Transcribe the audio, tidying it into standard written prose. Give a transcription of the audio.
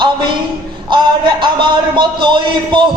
আমি আর আমার মতোই।